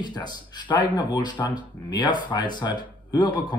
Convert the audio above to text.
Dass steigender Wohlstand, mehr Freizeit, höhere